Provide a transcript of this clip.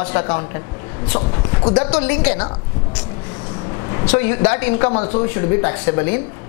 Accountant. So उधर तो link है ना. So that income also should be taxable in.